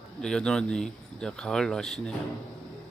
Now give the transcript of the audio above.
이제 여전히 이제 가을 날씨네요.